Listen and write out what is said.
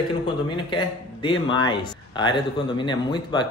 Aqui no condomínio que é demais. A área do condomínio é muito bacana.